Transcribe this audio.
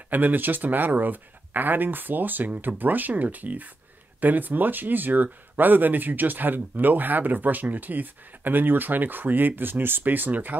And then it's just a matter of adding flossing to brushing your teeth. Then it's much easier rather than if you just had no habit of brushing your teeth and then you were trying to create this new space in your